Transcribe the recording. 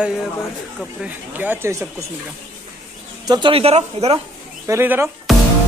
ये पर कपड़े क्या चाहिए सब कुछ मिल गया। चलो चलो इधर आओ, इधर आओ, पहले इधर आओ।